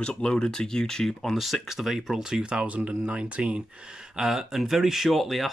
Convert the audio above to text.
Was uploaded to YouTube on the 6th of April 2019, and very shortly